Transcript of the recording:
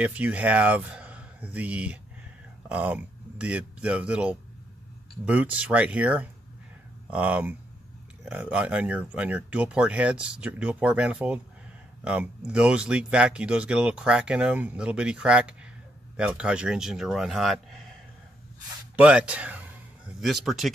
If you have the little boots right here on your dual port heads, dual port manifold, those leak vacuum, those get a little crack in them, little bitty crack, that'll cause your engine to run hot. But this particular